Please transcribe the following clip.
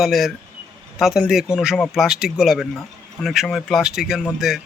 তাতাল দিয়ে কোনো সময় প্লাস্টিক গলাবেন না। অনেক সময় প্লাস্টিকের মধ্যে।